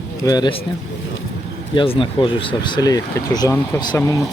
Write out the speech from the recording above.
Вересня. Я знаходжуся в селі Катюжанка в самому